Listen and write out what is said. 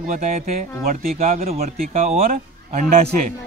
बताए थे, वर्तिकाग्र, वर्तिका और अंडाशय।